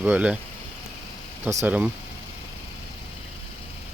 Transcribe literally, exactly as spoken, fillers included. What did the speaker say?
Böyle tasarım.